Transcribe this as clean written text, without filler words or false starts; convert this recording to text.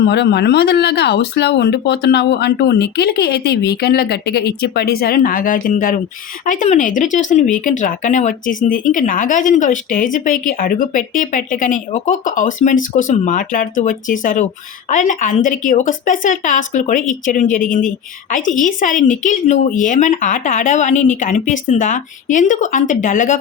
మరో మన్మధుల్లాగా హౌస్లో ఉండిపోతున్నావు అంటూ నిఖిల్కి అయితే వీకెండ్లో గట్టిగా ఇచ్చి పడేశారు నాగార్జున గారు. అయితే మనం ఎదురు చూస్తున్న వీకెండ్ రాకనే వచ్చేసింది. ఇంకా నాగార్జున గారు స్టేజ్ పైకి అడుగు పెట్టి పెట్టగానే ఒక్కొక్క హౌస్ మేట్స్ కోసం మాట్లాడుతూ వచ్చేసారు. అలానే అందరికీ ఒక స్పెషల్ టాస్క్లు కూడా ఇచ్చడం జరిగింది. అయితే ఈసారి నిఖిల్, నువ్వు ఏమైనా ఆట ఆడావా అని నీకు అనిపిస్తుందా? ఎందుకు అంత డల్గా?